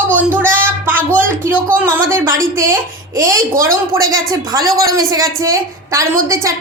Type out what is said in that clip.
বন্ধুরা, পাগল কীরকম আমাদের বাড়িতে এই গরম পড়ে গেছে, ভালো গরম এসে গেছে, তার মধ্যে।